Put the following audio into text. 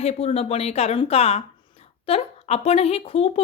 पूर्णपणे. कारण का, तर आपणही खूप.